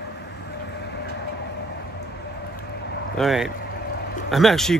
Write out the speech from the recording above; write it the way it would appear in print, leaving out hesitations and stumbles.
All right, I'm actually